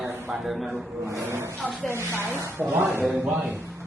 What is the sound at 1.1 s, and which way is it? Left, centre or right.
Speech, right.